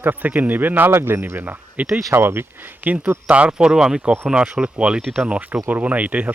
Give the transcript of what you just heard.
কাছ থেকে নেবে, না লাগলে নেবে না, এটাই স্বাভাবিক। কিন্তু তারপরেও আমি কখনো আসলে কোয়ালিটিটা নষ্ট করব না, এটাই।